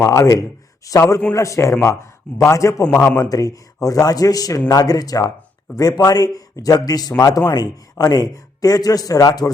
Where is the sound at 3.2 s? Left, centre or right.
Left.